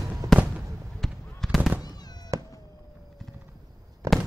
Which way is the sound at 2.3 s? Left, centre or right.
Right.